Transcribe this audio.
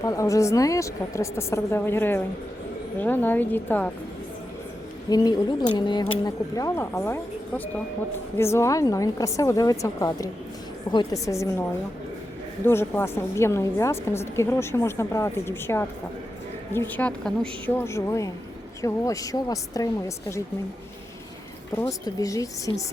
А вже знижка 349 гривень. Вже навіть і так. Він мій улюблений, але я його не купляла, але просто от візуально він красиво дивиться в кадрі. Погодьтеся зі мною. Дуже класний, об'ємної в'язки. Ну, за такі гроші можна брати, дівчатка. Дівчатка, ну що ж ви? Чого? Що вас стримує, скажіть мені? Просто біжіть всім.